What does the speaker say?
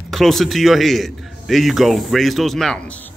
Closer to your head. There you go. Raise those mountains.